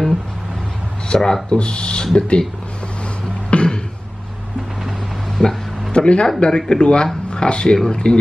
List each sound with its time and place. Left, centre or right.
1.0 s a sound: left
1.5 s speech: left
3.4 s a sound: left
5.4 s speech: centre
5.9 s speech: left
7.7 s speech: left